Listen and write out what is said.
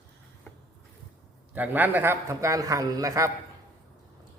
จากนั้นนะครับทำการหั่นนะครับ